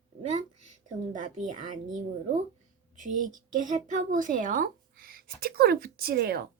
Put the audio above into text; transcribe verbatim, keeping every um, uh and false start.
정답이 아니므로 주의 깊게 살펴보세요. 스티커를 붙이래요.